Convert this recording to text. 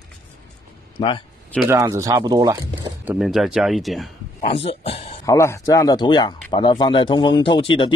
来，就这样子差不多了，这边再加一点黄色。好了，这样的土壤，把它放在通风透气的地。